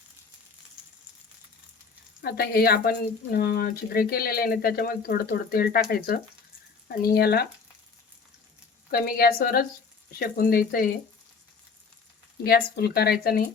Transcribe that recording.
आता हे आपण छिद्रे केलेले आहे ना, त्याच्यामध्ये थोडं थोडं तेल टाकायचं आणि याला कमी गॅसवरच शेकून द्यायचं आहे. गॅस फुल करायचा नाही.